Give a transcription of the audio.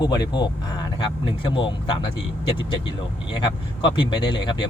ผู้บริโภคนะครับ1ชั่วโมง 3 นาที 77 กิโลอย่างเงี้ยครับก็พิมพ์ไปได้เลยครับเดี๋ยว